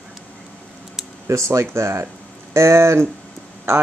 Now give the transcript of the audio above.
Just like that. And I